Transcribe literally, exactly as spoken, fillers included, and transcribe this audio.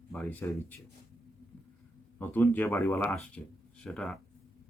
বাড়ি ছেড়ে দিচ্ছে। নতুন যে বাড়িওয়ালা আসছে, সেটা।